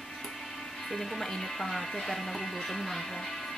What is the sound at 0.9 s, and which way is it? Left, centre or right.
Speech, centre.